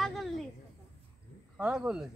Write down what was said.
খাড়া করলে।